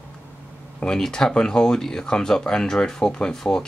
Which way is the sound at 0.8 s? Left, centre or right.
Centre.